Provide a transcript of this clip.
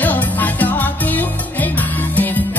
Mà cho thiếu để mà em.